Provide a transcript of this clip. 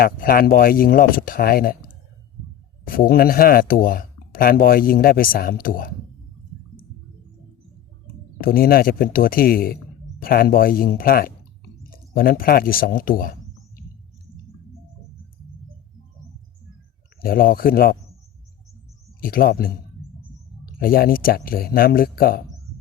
จากพลานบอยยิงรอบสุดท้ายนะ ฝูงนั้น5ตัวพลานบอยยิงได้ไป3ตัว ตัวนี้น่าจะเป็นตัวที่พลานบอยยิงพลาด วันนั้นพลาดอยู่2ตัว เดี๋ยวรอขึ้นรอบ อีกรอบหนึ่ง ระยะนี้จัดเลยน้ำลึกก็